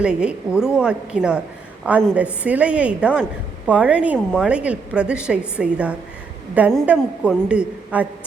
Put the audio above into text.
சிலையை உருவாக்கினார். அந்த சிலையை தான் பழனி மலையில் பிரதிஷ்டை செய்தார். தண்டம் கொண்டு.